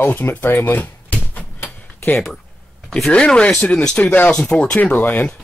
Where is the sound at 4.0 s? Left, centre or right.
Left.